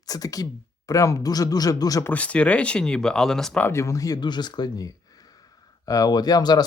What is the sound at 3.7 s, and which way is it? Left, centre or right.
Speech, left.